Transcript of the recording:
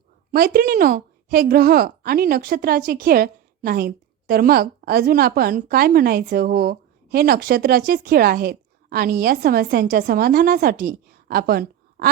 मैत्रिणींनो, हे ग्रह आणि नक्षत्राचे खेळ नाहीत तर मग अजून आपण काय म्हणायचं हो? हे नक्षत्राचेच खेळ आहेत आणि या समस्यांच्या समाधानासाठी आपण.